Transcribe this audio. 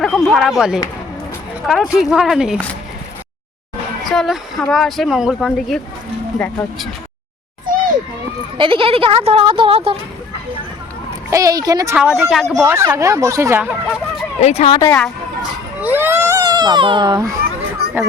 রকম ভাড়া বলে, কারো ঠিক ভাড়া নেই। চলো আবার সেই মঙ্গল পাণ্ডে গিয়ে দেখা হচ্ছে। এদিকে এদিকে, হাত ধরো, হাত ধরো, হাত ধরো। এইখানে ছাওয়া দেখে আগে বস, আগে বসে যা, এই ছাওয়াটায় আয়। বাবা।